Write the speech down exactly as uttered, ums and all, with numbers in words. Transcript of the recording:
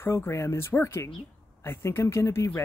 Program is working. I think I'm gonna be ready.